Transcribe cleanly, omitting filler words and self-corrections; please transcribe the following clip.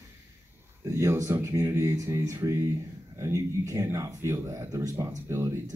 The Yellowstone Community, 1883, and you can't not feel that, the responsibility to